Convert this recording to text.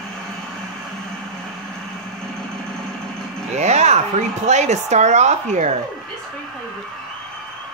Yeah, free play to start off here. This free play.